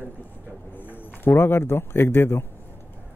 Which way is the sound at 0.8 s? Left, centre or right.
Left.